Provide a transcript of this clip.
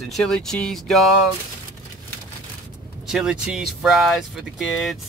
Chili cheese dogs, chili cheese fries for the kids.